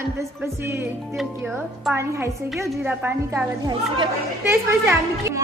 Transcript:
अनि त्यसपछि त्यो के हो, पानी खाइसक्यो, जिरा पानी कागती खाइसक्यो। त्यसपछि हामी के।